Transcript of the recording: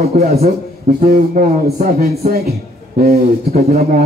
Amoko yazo dufitemo 125, tukagiramo.